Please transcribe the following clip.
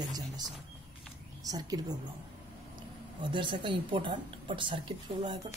Examination. Circuit problem. Others are important, but circuit problem.